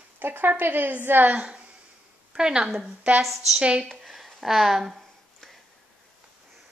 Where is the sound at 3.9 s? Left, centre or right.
Centre.